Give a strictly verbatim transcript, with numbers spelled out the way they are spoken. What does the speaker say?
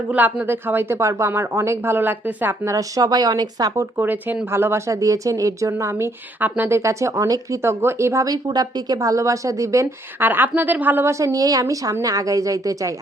গুলো আপনাদের খাওয়াইতে পারবো। আমার অনেক ভালো লাগতেছে। আপনারা সবাই অনেক সাপোর্ট করেছেন, ভালোবাসা দিয়েছেন, এর জন্য আমি আপনাদের কাছে অনেক কৃতজ্ঞ। এভাবেই ফুড আপ্পিকে ভালোবাসা দিবেন, আর আপনাদের ভালোবাসা নিয়েই আমি সামনে আগাই যাইতে চাই।